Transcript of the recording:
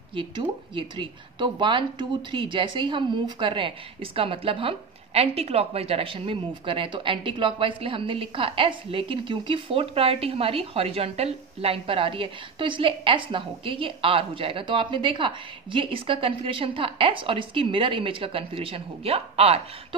ये 2, ये 3। तो 1 2 3 जैसे ही हम मूव कर रहे हैं इसका मतलब हम anti clockwise direction में मूव कर रहे हैं। तो एंटी क्लॉकवाइज के लिए हमने लिखा S, लेकिन क्योंकि फोर्थ प्रायोरिटी हमारी हॉरिजॉन्टल लाइन पर आ रही है तो इसलिए S ना होके ये R हो जाएगा। तो आपने देखा ये इसका कॉन्फ़िगरेशन था S और इसकी मिरर इमेज का कॉन्फ़िगरेशन हो गया R। तो